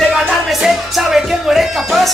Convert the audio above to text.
De ganarme sé, sabes que no eres capaz.